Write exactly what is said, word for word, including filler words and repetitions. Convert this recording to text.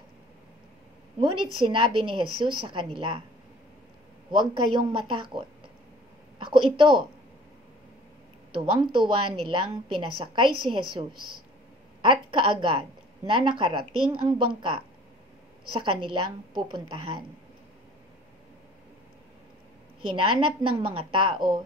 Ngunit sinabi ni Jesus sa kanila, "Huwag kayong matakot. Ako ito." Tuwang-tuwa nilang pinasakay si Jesus at kaagad na nakarating ang bangka sa kanilang pupuntahan. Hinanap ng mga tao.